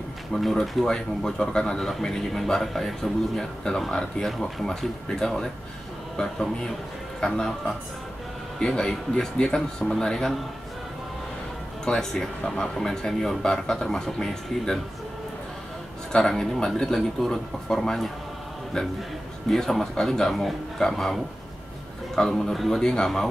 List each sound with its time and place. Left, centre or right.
0.3 s a man's voice: centre
11.8 s a man's voice: centre
16.1 s a man's voice: centre
22.3 s a man's voice: centre